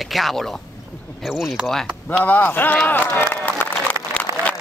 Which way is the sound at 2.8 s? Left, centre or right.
Left.